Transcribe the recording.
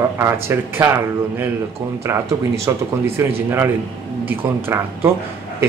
A cercarlo nel contratto, quindi sotto condizioni generali di contratto, e